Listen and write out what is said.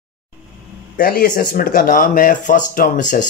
पहली असेसमेंट का नाम है first term assessment.